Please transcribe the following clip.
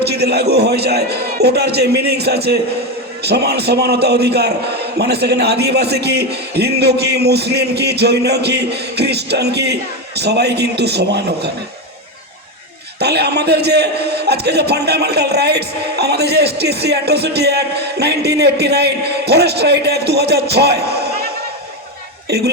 যদি লাগু হয়ে যায়, ওটার যে মিনিংস আছে সমান সমানতা অধিকার, মানে সেখানে আদিবাসী কি, হিন্দু কি, মুসলিম কি, জৈন কি, খ্রিস্টান কি, সবাই কিন্তু সমান ওখানে। তাহলে আমাদের যে আজকে যে ফান্ডামেন্টাল রাইটস, আমাদের যে ST SC Atrocity Act 1989, Forest Right Act 2006, এগুলো।